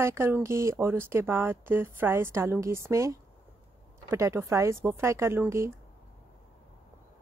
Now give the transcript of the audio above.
Fry करूँगी और उसके बाद फ्राइज़ डालूँगी इसमें, पोटैटो फ्राइज़ वो फ्राई कर लूँगी।